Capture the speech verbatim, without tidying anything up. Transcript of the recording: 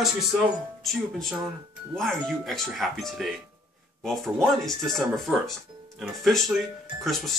Ask yourself, gee, Whippin' Sean, why are you extra happy today? Well, for one, it's December first, and officially Christmas